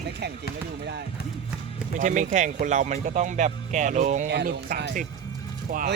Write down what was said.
ไม่แข่งจริงก็อยู่ไม่ได้ ไม่ใช่ไม่แข่งคนเรามันก็ต้องแบบแก่ลง แก่ลง หลุด30กว่า